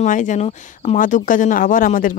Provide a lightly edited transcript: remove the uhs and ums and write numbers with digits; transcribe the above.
যেন মা দুর্গা যেন আবার আমাদের।